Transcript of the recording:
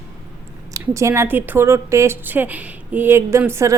જેનાથી થોડો ટેસ્ટ છે એ એકદમ સરસ.